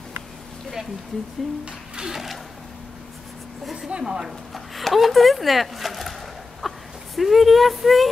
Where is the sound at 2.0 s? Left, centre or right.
Centre.